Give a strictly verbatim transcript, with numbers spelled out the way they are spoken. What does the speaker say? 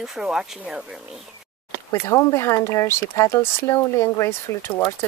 For watching over me. With home behind her, she paddled slowly and gracefully towards the